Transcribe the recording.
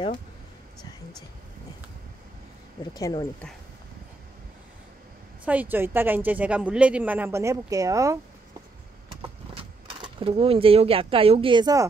자, 이제 이렇게 해놓으니까 서 있죠. 이따가 이제 제가 물내림만 한번 해볼게요. 그리고 이제 여기 아까 여기에서.